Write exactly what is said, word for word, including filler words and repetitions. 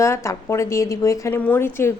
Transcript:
তারপরে দিয়ে দিব এখানে মরিচের।